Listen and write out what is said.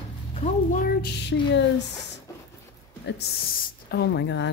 How large she is. It's, oh my God.